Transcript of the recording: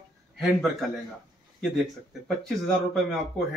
Hand work का लहंगा, ये देख सकते हैं 25,000 रुपए में आपको।